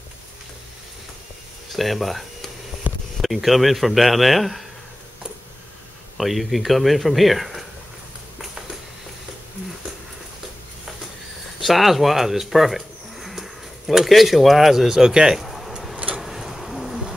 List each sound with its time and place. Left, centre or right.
1.7 s speech: centre
2.9 s a sound: right
3.2 s speech: centre
6.1 s speech: centre
11.6 s a sound: centre
14.0 s speech: centre
15.0 s speech: centre
15.4 s a sound: centre
16.2 s owl: centre